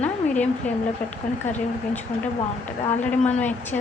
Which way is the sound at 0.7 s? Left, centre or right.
Centre.